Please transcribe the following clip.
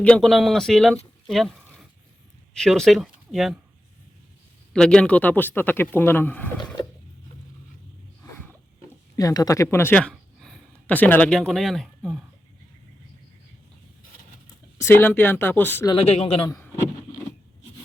Lagyan ko ng mga sealant. Yan. Sure seal. Yan. Lagyan ko tapos tatakip ko ganun. Yan, tatakip ko na siya. Kasi nalagyan ko na yan eh. Sealant yan tapos lalagay ko ganun.